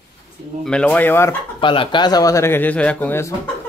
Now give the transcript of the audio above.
Me lo voy a llevar para la casa, voy a hacer ejercicio ya con eso.